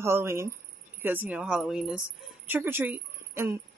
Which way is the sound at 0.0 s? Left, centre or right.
Centre.